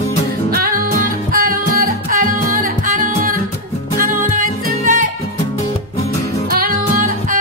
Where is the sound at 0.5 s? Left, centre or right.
Right.